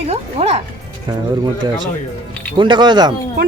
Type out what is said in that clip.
ঘোড়া। হ্যাঁ, ওর মধ্যে আছে। কোনটা কত দাম?